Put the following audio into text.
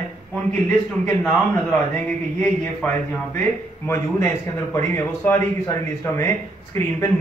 उनकी लिस्ट, उनके नाम नजर आ जाएंगे कि ये फाइल यहाँ पे मौजूद है, इसके अंदर पड़ी हुई है, वो सारी की सारी लिस्ट हमें स्क्रीन पे।